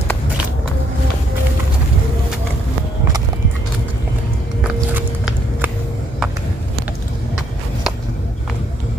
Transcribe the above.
(no speech)